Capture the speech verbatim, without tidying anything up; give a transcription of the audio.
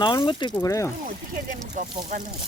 나오는 것도 있고 그래요. 그럼 어떻게 됩니까? 보관하가.